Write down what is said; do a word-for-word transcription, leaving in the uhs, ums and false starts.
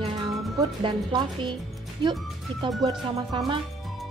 Yang lembut dan fluffy. Yuk kita buat sama-sama.